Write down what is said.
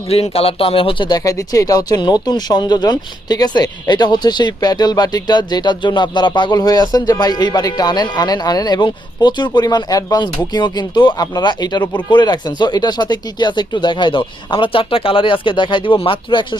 Green কালারটা আমি হচ্ছে দেখাই দিচ্ছি। এটা হচ্ছে নতুন সংযোজন, ঠিক আছে? এটা হচ্ছে সেই প্যাটেল বাটিকটা, যেটার জন্য আপনারা পাগল হয়ে আছেন যে ভাই এই বাটিকটা আনেন আনেন আনেন, এবং প্রচুর পরিমাণ অ্যাডভান্স বুকিংও কিন্তু আপনারা এটার উপর করে রাখছেন। সো এটার সাথে কি কি আছে একটু দেখাই দাও। আমরা চারটা কালারে আজকে দেখাই দিব, মাত্র 100।